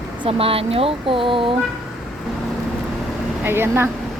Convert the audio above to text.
Samahan niyo ko. Ayan na.